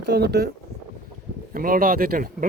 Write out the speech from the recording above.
വന്നിട്ട് നമ്മളവിടെ ആദ്യമായിട്ടാണ്.